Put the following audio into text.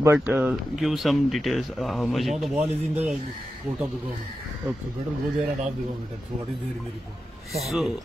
But give some details, how much. Now the ball is in the court of the government. Okay. So better go there and ask the government and so what is there in the report. So.